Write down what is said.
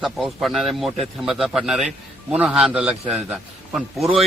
पाऊस पडणार आहे, मोठ्या थेंबाचा पडणार आहे, म्हणून हा अंदाज लक्षात यायचा. पण पूर्व.